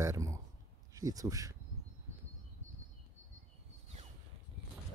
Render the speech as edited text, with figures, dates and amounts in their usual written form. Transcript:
Termo. Și țuș.